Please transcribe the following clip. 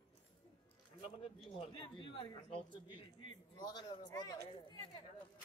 আন্ডা মানে ডিম হয়, ডিম আন্ডা হচ্ছে ডিম।